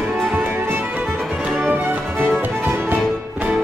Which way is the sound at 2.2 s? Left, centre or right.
Right.